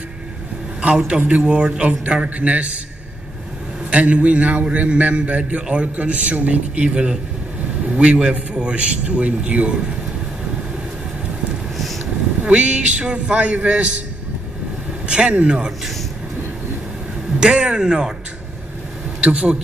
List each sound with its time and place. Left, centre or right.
0.7 s a man's voice: right
3.9 s a man's voice: right
11.7 s a sound: centre
12.4 s a man's voice: right
15.0 s a man's voice: right
17.4 s speech: centre
19.2 s a man's voice: right